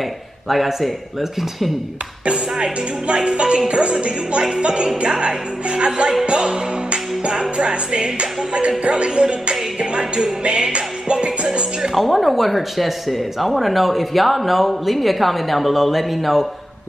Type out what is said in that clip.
Like I said, let's continue. Aside, do you like fucking girls or do you like fucking guys? I like both. My pride stand up. I'm like a girly little thing and my dude man up. Walking to the strip. I wonder what her chest says. I want to know. If y'all know, leave me a comment down below. Let me know.